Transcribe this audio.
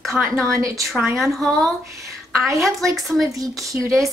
Cotton On try on haul. I have like some of the cutest